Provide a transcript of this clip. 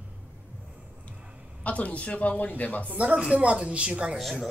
あと2週間後に出ます。長くてもあと2週間ぐらいね。